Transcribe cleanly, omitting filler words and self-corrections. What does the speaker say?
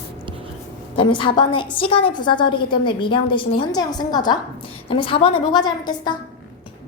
그다음에 4번에 시간의 부사절이기 때문에 미래형 대신에 현재형 쓴 거죠. 그다음에 4번에 뭐가 잘못됐어?